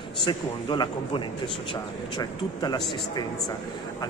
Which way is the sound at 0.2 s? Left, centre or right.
Centre.